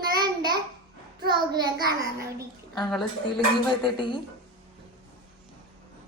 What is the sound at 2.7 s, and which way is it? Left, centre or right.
Speech, centre.